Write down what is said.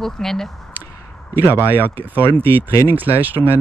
Wochenende. Ich glaube auch, ja, vor allem die Trainingsleistungen.